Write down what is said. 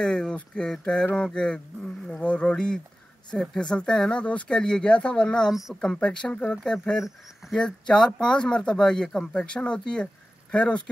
उसके टायरों के वो रोड़ी से फिसलते हैं ना, तो उसके लिए गया था, वरना हम कंपैक्शन करके फिर ये 4-5 मरतबा ये कंपैक्शन होती है, फिर उसके।